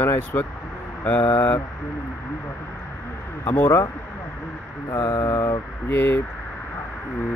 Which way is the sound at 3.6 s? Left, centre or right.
Left.